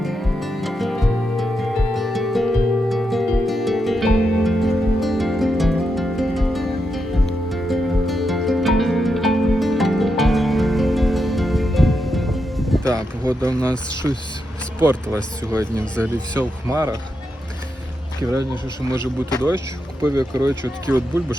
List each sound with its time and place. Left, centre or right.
0.0 s music: centre
13.4 s speech: centre
16.4 s speech: centre
18.9 s speech: centre
20.1 s speech: centre